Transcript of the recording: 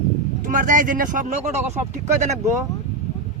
তোমার যাই জন্য সব নৌকো টোকো সব ঠিক করে দেন গো।